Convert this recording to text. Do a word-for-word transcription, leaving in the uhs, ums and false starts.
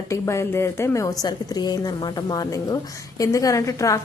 థర్టీకి బయలుదేరితే మేము వచ్చేసరికి త్రీ అయిందనమాట మార్నింగ్. ఎందుకనంటే ట్రాఫిక్.